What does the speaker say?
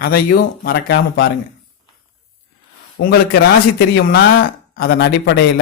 அதையும் மறக்காமல் பாருங்கள். உங்களுக்கு ராசி தெரியும்னா அதன் அடிப்படையில்.